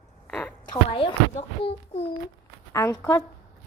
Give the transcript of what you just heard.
아, 좋아요, 구독 꾹꾹. 암컷.